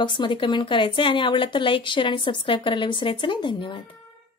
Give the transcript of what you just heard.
बॉक्समध्ये कमेंट करायचं आहे आणि आवडला तर लाईक, शेअर आणि सबस्क्राईब करायला विसरायचं नाही. धन्यवाद.